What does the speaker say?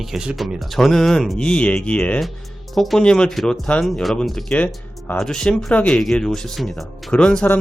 계실 겁니다. 저는 이 얘기에 폭구님을 비롯한 여러분들께 아주 심플하게 얘기해주고 싶습니다. 그런 사람.